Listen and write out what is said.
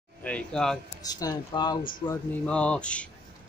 There you go, Stan Bowles, Rodney Marsh.